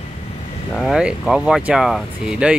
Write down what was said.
Đấy, có voucher thì đây.